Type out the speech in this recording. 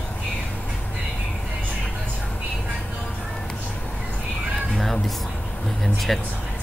Now this we can check.